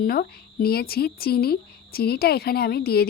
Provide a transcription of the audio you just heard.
নিয়েছি চিনি। চিনিটা এখানে আমি দিয়ে।